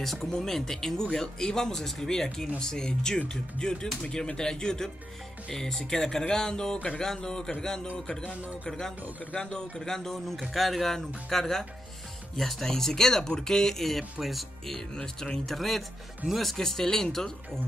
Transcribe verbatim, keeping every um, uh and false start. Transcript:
Es comúnmente en Google y vamos a escribir aquí, no sé, YouTube, YouTube, me quiero meter a YouTube, eh, se queda cargando, cargando, cargando, cargando, cargando, cargando, cargando, nunca carga, nunca carga y hasta ahí se queda porque eh, pues eh, nuestro internet no es que esté lento o